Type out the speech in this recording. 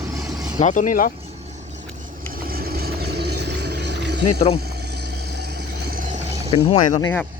เราตรงนี้เหรอ นี่ตรง เป็นห้วยตรงนี้ครับ